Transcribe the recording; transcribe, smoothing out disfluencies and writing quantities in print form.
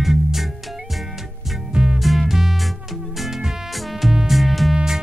(no speech)